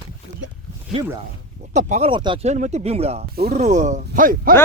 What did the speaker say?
భీముడా? మొత్తం పగలు కొడతా చేను మధ్య భీముడా? ఎవడు నువ్వు? High high.